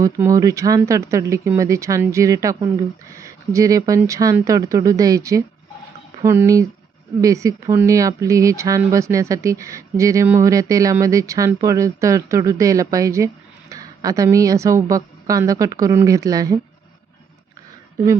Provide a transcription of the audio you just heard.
मोहरी छान तडतडली की मध्ये छान जिरे टाकून घेऊ. जिरे पण छान तडतडू द्यायचे. फोडणी, बेसिक फोडणी आपली हे छान बसण्यासाठी जिरे मोहऱ्या तेलामध्ये छान तडतडू द्यायला पाहिजे. आता मी असा उभा कांदा कट करून घेतला आहे. तुम्ही.